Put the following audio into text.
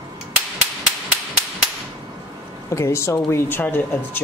Okay, so we try to adjust.